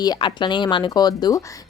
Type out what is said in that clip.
అట్లనే ఏమనుకోవద్దు.